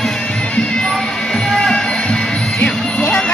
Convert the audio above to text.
前半。